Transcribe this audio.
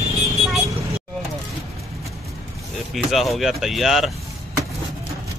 ये पिज़्ज़ा हो गया तैयार।